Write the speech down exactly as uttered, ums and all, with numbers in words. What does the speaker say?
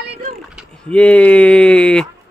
ये।